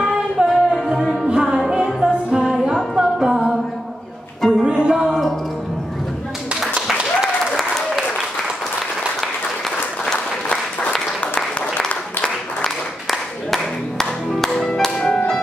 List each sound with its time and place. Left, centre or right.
0.0 s music: centre
4.4 s music: centre
4.6 s music: centre
7.0 s applause: centre
13.1 s music: centre